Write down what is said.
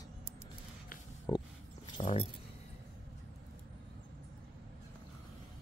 Oh, sorry.